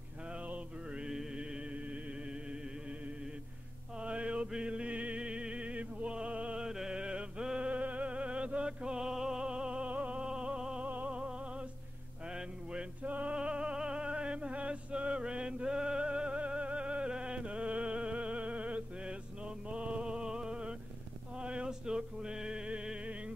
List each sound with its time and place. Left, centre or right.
0.9 s mantra: centre
4.0 s music: right
6.6 s music: centre; by 10.2 s right
10.2 s music: right
13.0 s music: right
13.4 s music: right